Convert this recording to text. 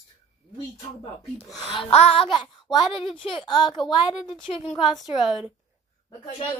We talk about people. Okay. Why did the chicken cross the road? Because